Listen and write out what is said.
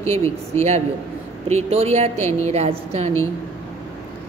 વિકસી આવ્યો. પ્રિટોરિયા તેની રાજધાની.